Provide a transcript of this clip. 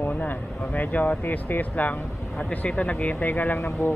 Muna. O, medyo tiis-tiis lang. At least ito, naghihintay ka lang ng